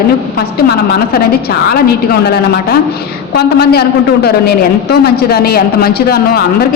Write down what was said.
First మన మనసు అనేది చాలా నీట్గా ఉండాలన్నమాట. కొంతమంది అనుకుంటూ ఉంటారు, నేను ఎంతో మంచిదాన్ని, ఎంత మంచిదాన్నో అందరికీ.